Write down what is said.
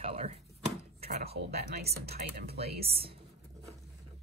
Color. Try to hold that nice and tight in place.